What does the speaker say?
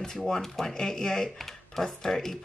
21.88 plus 30.